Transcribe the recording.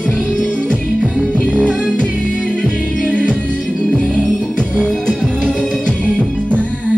They just get confused. He belongs to me.